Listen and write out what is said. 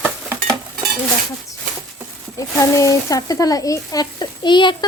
দেখাচ্ছি। এখানে চারটে থালা, এই একটা।